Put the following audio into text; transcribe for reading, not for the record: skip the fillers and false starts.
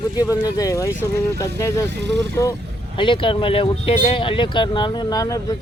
ಬುದ್ಧಿ ಬಂದಿದೆ. ವಯಸ್ಸು ಹುಡುಗರಿಗೆ, 15 ವರ್ಷ ಹುಡುಗರಿಗೂ ಹಳ್ಳಿಕಾರ್ ಮೇಲೆ ಹುಟ್ಟಿದೆ. ಹಳ್ಳಿಕಾರ್ 400 400.